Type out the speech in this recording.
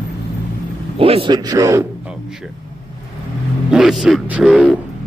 Listen, Joe. Oh, shit. Listen, Joe.